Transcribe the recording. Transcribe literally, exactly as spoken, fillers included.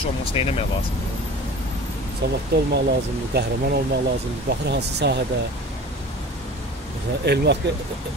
Olması nə etmək lazımdır? Savadlı olmaq lazımdır, qəhrəman olmaq lazımdır. Baxır hansı sahədə. Məsələn, elmi.